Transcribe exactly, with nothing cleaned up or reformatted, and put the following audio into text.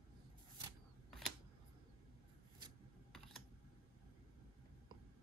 (no speech)